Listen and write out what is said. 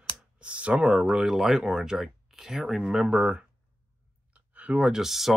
Some are a really light orange. I can't remember who I just saw.